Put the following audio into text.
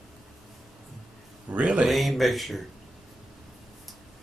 Really? Lean mixture.